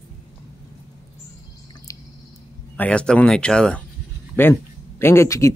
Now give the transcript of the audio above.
Allá está una echada. Ven, venga, chiquita.